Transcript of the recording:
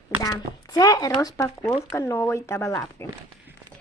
Да, це розпаковка нової табалапки.